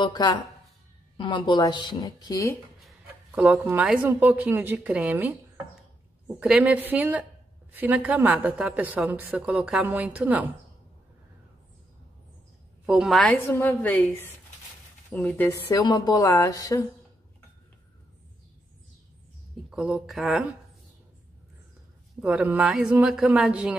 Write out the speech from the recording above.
Colocar uma bolachinha aqui, coloco mais um pouquinho de creme. O creme é fina, fina camada, tá, pessoal? Não precisa colocar muito, não. Vou mais uma vez umedecer uma bolacha e colocar. Agora, mais uma camadinha.